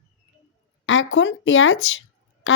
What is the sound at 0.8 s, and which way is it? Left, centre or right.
Speech, left.